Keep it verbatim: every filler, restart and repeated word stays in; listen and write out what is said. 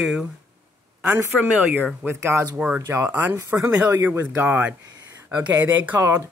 Unfamiliar with God's word, y'all. Unfamiliar with God. Okay, they called